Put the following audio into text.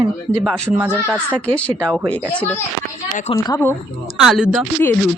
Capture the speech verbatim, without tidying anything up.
যে বাসন মাজার কাজ থাকে সেটাও হয়ে গেছিলো। এখন খাবো আলুর দম দিয়ে রুটি।